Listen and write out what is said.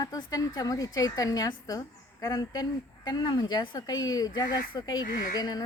त्यांच्यामध्ये चैतन्य असतं, कारण त्यांना म्हणजे असं काही जगाचं काही घेणं देणं.